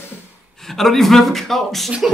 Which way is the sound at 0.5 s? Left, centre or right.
Centre.